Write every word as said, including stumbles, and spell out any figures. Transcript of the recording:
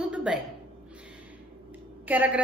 Tudo bem. Quero agradecer.